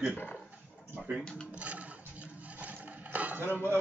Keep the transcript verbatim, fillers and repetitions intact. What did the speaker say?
Good, I think. Tell them what.